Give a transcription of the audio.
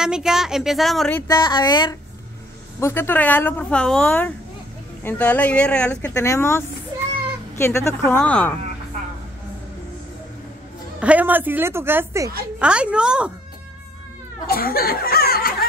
Dinámica, empieza la morrita, a ver, busca tu regalo, por favor. En toda la lluvia de regalos que tenemos. ¿Quién te tocó? Ay, mamá, sí le tocaste. ¡Ay, no!